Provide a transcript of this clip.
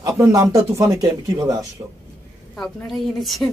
আপনার নামটা তুফানে কিভাবে আসলো? আপনারাই এনেছেন।